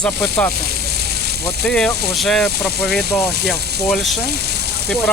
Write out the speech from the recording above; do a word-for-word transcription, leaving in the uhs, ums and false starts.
Запитати. От ти вже проповідував где? В Польщі, ти.